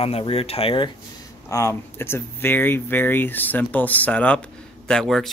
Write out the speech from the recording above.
On the rear tire. It's a very, very simple setup that works.